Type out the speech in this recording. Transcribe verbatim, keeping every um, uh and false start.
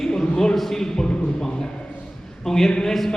ஒரு gold seal போட்டு கொடுப்பாங்க. அவங்க ஏற்கனவே.